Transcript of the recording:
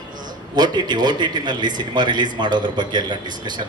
OTT ನಲ್ಲಿ cinema release ಮಾಡೋದ್ರ ಬಗ್ಗೆ ಎಲ್ಲ ಡಿಸ್ಕಷನ್.